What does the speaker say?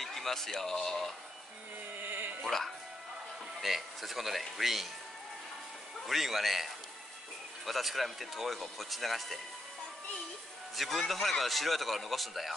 いきますよ。ほらね、そして今度ね、グリーン。グリーンはね、私から見て遠い方、こっち流して、自分の方にこの白いところを残すんだよ。